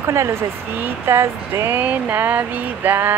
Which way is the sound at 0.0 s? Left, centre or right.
Right.